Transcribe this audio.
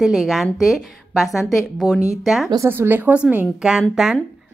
Elegante, bastante bonita. Los azulejos me encantan.